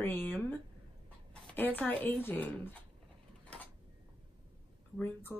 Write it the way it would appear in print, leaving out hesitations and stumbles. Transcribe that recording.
Cream, anti-aging, wrinkle.